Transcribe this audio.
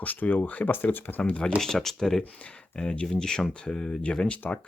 Kosztują chyba, z tego co pamiętam, 24,99, tak.